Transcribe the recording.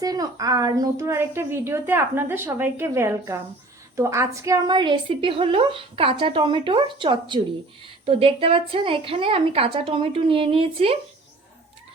আর নতুন আরেকটা ভিডিওতে আপনাদের সবাইকে welcome. তো আজকে আমার রেসিপি হলো কাঁচা টমেটোর চচ্চড়ি। তো দেখতে পাচ্ছেন এখানে আমি কাঁচা টমেটো নিয়ে নিয়েছি।